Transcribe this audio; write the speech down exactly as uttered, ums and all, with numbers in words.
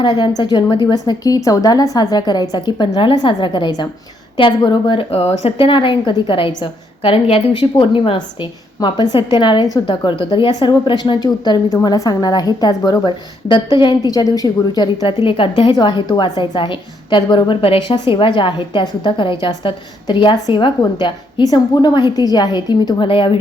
महाराजांचा जन्मदिवस नक्की चौदाला साजरा करायचा की पंधराला साजरा करायचा? त्याचबरोबर सत्यनारायण कधी करायचं, कारण या दिवशी पौर्णिमा असते, मग आपण सत्यनारायणसुद्धा करतो. तर या सर्व प्रश्नांची उत्तर मी तुम्हाला सांगणार आहे. त्याचबरोबर दत्त जयंतीच्या दिवशी गुरुचरित्रातील एक अध्याय जो आहे तो वाचायचा आहे. त्याचबरोबर बऱ्याचशा सेवा ज्या आहेत त्यासुद्धा करायच्या असतात. तर या सेवा कोणत्या, ही संपूर्ण माहिती जी आहे ती मी तुम्हाला या व्हिडिओ.